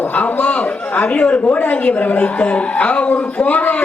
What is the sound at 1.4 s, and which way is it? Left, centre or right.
A woman's voice, left.